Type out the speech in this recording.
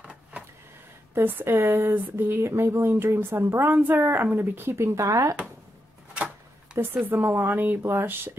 This is the Maybelline Dream Sun Bronzer. I'm going to be keeping that. This is the Milani blush.